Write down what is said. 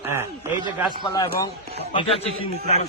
হ্যাঁ, এই যে গাছপালা এবং এটা হচ্ছে।